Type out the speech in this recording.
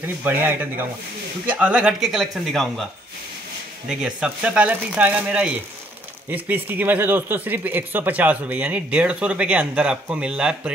इतनी बढ़िया आइटम दिखाऊंगा क्योंकि अलग हटके कलेक्शन दिखाऊंगा। देखिए सबसे पहला पीस आएगा मेरा ये, इस पीस की कीमत है दोस्तों सिर्फ 150 रुपये, यानी 150 रुपये के अंदर आपको मिल रहा है।